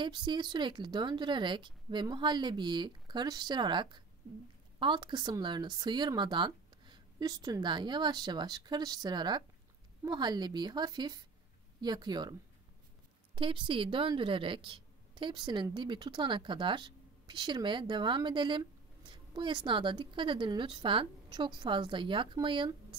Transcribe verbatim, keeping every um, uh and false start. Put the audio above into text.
Tepsiyi sürekli döndürerek ve muhallebiyi karıştırarak alt kısımlarını sıyırmadan üstünden yavaş yavaş karıştırarak muhallebiyi hafif yakıyorum. Tepsiyi döndürerek tepsinin dibi tutana kadar pişirmeye devam edelim. Bu esnada dikkat edin lütfen, çok fazla yakmayın.